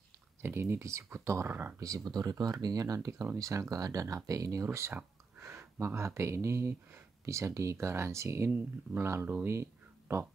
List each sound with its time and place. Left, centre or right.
0.4 s speech: right
1.5 s speech: right
1.8 s speech: right
2.1 s speech: right
4.7 s a sound: right
5.9 s speech: right
9.5 s a sound: right